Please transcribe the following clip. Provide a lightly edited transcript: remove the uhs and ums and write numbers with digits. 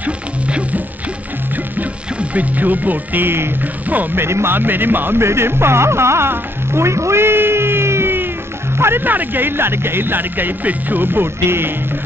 बिच्छू बूटी, ओ मेरी माँ मेरी माँ मेरी माँ, उई उई, अरे लड़ गई लड़ गई लड़ गई बिच्छू बूटी।